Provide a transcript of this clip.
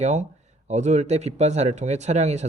어두울 때 빛 반사를 통해 차량이